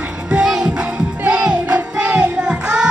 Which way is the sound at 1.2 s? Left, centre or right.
Centre.